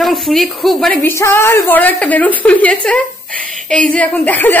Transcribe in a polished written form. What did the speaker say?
এখন ফুলিয়ে খুব মানে বিশাল বড় একটা বেলুন ফুলিয়েছে, এই যে এখন দেখা যাচ্ছে।